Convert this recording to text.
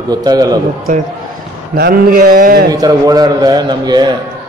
ಗೊತ್ತಾಗಲ್ಲ ಅದು. ಗೊತ್ತಾಯ್ತು ನನಗೆ. ನೀವು ಈ ಥರ ಓಡಾಡಿದ್ರೆ ನಮಗೆ.